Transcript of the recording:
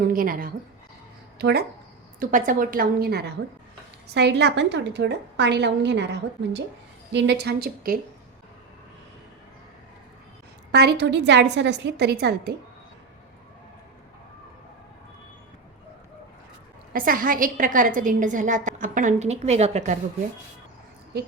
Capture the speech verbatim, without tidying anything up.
घेणार आहोत. थोडा तुपाचा बोट लावून घेणार आहोत. साईडला आपण थोडं थोडं पाणी लावून घेणार आहोत, म्हणजे दिंड छान चिपकेल. पारी थोडी जाडसर असली तरी चालते. असा हा एक प्रकाराचा दिंड झाला. आता आपण आणखीन एक वेगळा प्रकार बघूया. एक.